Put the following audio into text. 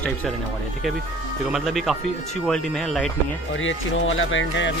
Type से रहने वाले हैं, ठीक है। अभी देखो मतलब ये काफ़ी अच्छी क्वालिटी में है, लाइट नहीं है। और ये चिनो वाला पैंट है, अभी।